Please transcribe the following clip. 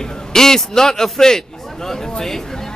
Is not afraid. Is not afraid.